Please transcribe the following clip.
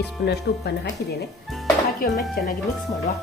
ಸ್ಪೂನಷ್ಟು ಉಪ್ಪನ್ನು ಹಾಕಿದ್ದೇನೆ. ಹಾಕಿ ಒಮ್ಮೆ ಚೆನ್ನಾಗಿ ಮಿಕ್ಸ್ ಮಾಡುವ.